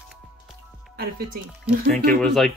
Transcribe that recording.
Out of 15. I think it was like